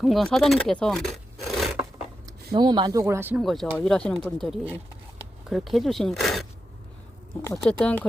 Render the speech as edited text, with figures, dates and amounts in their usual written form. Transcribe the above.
금강 사장님께서 너무 만족을 하시는 거죠. 일하시는 분들이 그렇게 해주시니까. 어쨌든.